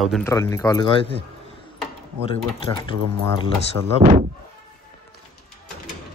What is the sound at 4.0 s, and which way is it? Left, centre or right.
Speech, right.